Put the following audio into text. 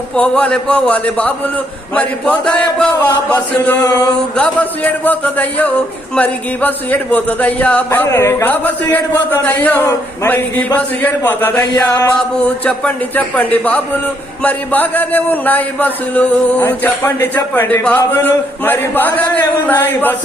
పోవాలి పోవాలి బాబులు, మరి పోతాయా పోవా బస్సులు? గా బస్సు ఏడిపోతుందయ్యో, మరి గీ బస్సు ఏడిపోతుందయ్యా బాబు. గా బస్సు ఏడిపోతుందయ్యో, మరి గీ బస్సు ఏడిపోతుందయ్యా బాబు. చెప్పండి చెప్పండి బాబులు, మరి బాగానే ఉన్నాయి బస్సులు. చెప్పండి చెప్పండి బాబులు, మరి బాగానే ఉన్నాయి బస్సులు.